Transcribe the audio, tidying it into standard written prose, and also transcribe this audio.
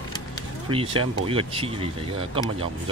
Free sample 呢個 chili 嚟嘅，今日又唔使。